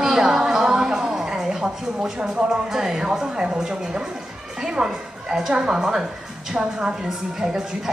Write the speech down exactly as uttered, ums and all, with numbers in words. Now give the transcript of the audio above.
啲啊。咁誒學跳舞唱歌咯，即係我都係好中意。咁希望誒將來可能唱下電視劇嘅主題。